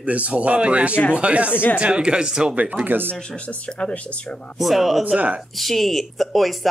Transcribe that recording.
this whole operation was until you guys told me. Because there's her sister, other sister-in-law. Well, what's that? She always